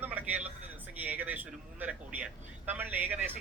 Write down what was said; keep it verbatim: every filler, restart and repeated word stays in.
നമ്മുടെ കേരളത്തിലെ ജനസംഖ്യ ഏകദേശം ഒരു മൂന്നര കോടിയാണ്. നമ്മളിൽ ഏകദേശം.